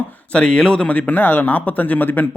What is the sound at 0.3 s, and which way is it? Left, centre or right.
Speech, centre.